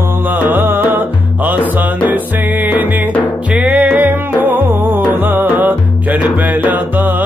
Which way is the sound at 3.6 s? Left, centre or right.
Right.